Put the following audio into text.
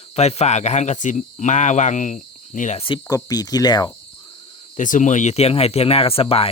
ไฟฟ้าก็หังก็สิมาหว่างนี่แหละ 10 กว่าปีที่แล้ว แต่ซุมื้ออยู่เถียงไฮ่เถียงนาก็สบาย